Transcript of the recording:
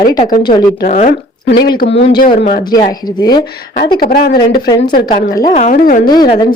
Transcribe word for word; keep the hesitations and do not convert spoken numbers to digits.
டக்குன்னு சொல்லிட்டான். இவளுக்கு மூஞ்சே ஒரு மாதிரி ஆகிருது. அதுக்கப்புறம் அந்த ரெண்டு ஃப்ரெண்ட்ஸ் இருக்காங்கல்ல, அவனுங்க வந்து ரதன்.